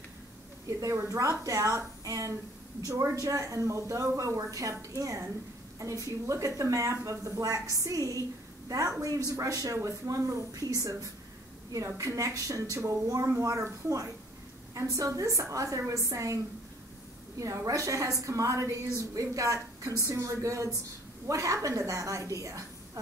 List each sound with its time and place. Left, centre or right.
0.7 s a woman's voice: right
17.4 s speech: right